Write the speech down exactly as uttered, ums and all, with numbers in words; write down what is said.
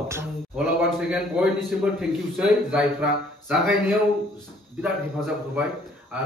अब्ला one second बयनिसिमबो thank इउसै जायफ्रा जागायनायाव बिराद हेफाजाब होबाय।